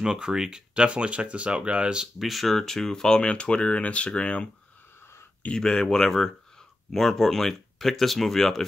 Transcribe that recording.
Mill Creek. Definitely check this out, guys. Be sure to follow me on Twitter and Instagram, eBay, whatever. More importantly, pick this movie up. If